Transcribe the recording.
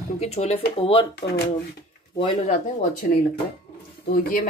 क्योंकि छोले फिर over boil हो जाते हैं, वो अच्छे नहीं लगते। तो ये।